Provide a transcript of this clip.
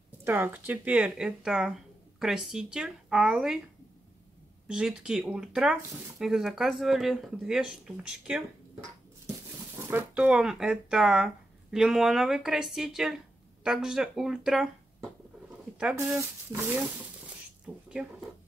Так, теперь это краситель алый, жидкий ультра. Мы их заказывали две штучки. Потом это лимоновый краситель, также ультра. И также две штуки.